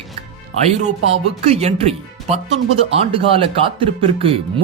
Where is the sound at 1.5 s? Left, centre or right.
Centre.